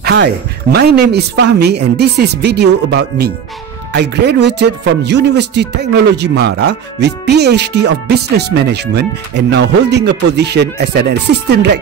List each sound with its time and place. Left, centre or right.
0.0 s speech: right